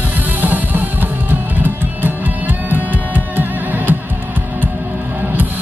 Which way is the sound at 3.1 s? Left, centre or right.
Right.